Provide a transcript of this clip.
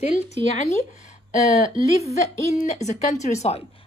تلت يعني live in the countryside.